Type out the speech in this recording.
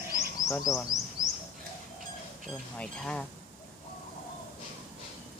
ก็โดนหอยทาก